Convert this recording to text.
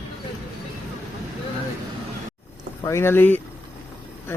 Finally.